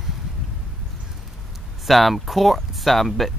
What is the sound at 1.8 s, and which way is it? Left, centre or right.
Speech, centre.